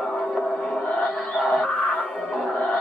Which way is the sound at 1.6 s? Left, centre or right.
Left.